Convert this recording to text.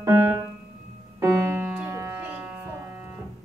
1, 2, 3, 4.